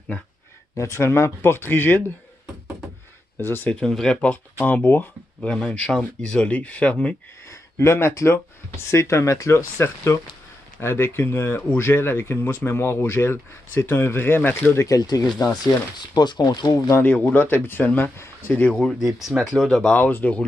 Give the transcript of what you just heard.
Naturellement, porte rigide. Ça, c'est une vraie porte en bois. Vraiment une chambre isolée, fermée. Le matelas, c'est un matelas Serta avec une au gel, avec une mousse mémoire au gel. C'est un vrai matelas de qualité résidentielle. C'est pas ce qu'on trouve dans les roulottes habituellement. C'est des petits matelas de base, de roulottes.